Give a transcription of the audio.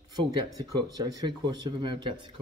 Full depth of cut, so 3/4 of a mil depth of cut.